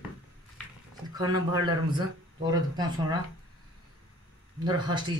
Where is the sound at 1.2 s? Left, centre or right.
Centre.